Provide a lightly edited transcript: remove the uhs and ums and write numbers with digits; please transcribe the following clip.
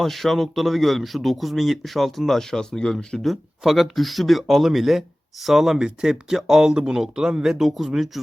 Aşağı noktaları görmüştü. 9076'nın da aşağısını görmüştü dün. Fakat güçlü bir alım ile sağlam bir tepki aldı bu noktadan ve 9300.